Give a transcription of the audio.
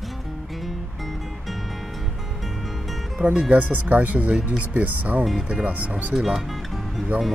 Para ligar essas caixas aí de inspeção, de integração, sei lá. Já o